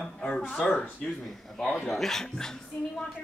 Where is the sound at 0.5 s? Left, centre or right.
Centre.